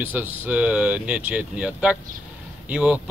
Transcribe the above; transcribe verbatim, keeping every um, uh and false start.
С нечетния такт. И в